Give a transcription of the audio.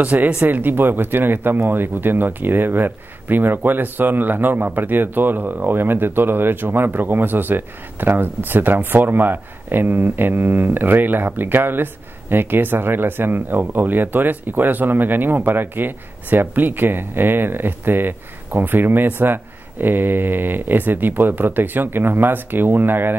Entonces, ese es el tipo de cuestiones que estamos discutiendo aquí, de ver primero cuáles son las normas a partir de todos los, obviamente todos los derechos humanos, pero cómo eso se transforma en reglas aplicables, que esas reglas sean obligatorias y cuáles son los mecanismos para que se aplique con firmeza ese tipo de protección, que no es más que una garantía.